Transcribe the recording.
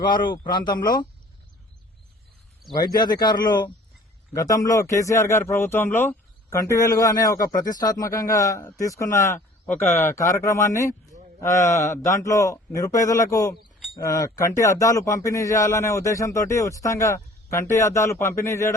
శివారు ప్రాంతంలో వైద్యాధికారులు గతంలో కేసీఆర్ గారి ప్రభుత్వంలో కంటి వెలుగు అనే ఒక ప్రతిష్టాత్మకంగా తీసుకున్న ఒక కార్యక్రమాన్ని దాంట్లో నిరుపేదలకు కంటి అద్దాలు పంపిణీ చేయాలనే ఉద్దేశంతో ఉచితంగా కంటి అద్దాలు పంపిణీ చేయడం.